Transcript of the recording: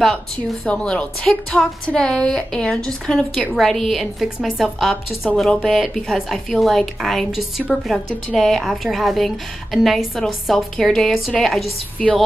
About to film a little TikTok today and just kind of get ready and fix myself up just a little bit because I feel like I'm just super productive today after having a nice little self-care day yesterday. I just feel